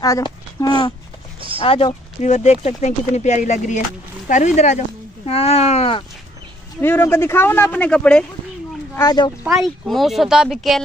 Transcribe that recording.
आ जाओ, हाँ आ जाओ। व्यूअर देख सकते हैं कितनी प्यारी लग रही है। कारू इधर आ जाओ। हाँ व्यूअरों को दिखाओ ना अपने कपड़े, आ जाओ। मुँह भी।